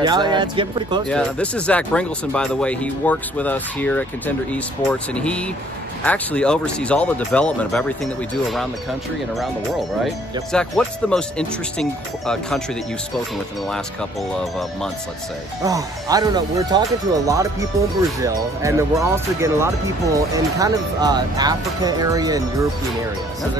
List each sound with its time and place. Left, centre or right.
0.0 s speech: centre
1.0 s speech: centre
10.5 s speech: centre
15.6 s speech: centre